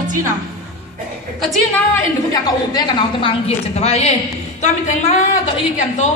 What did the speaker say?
China. Ka china in khu ya ka u te ka nau te mang gi chen ta ba ye. Tua mi teng ma to i kiam to.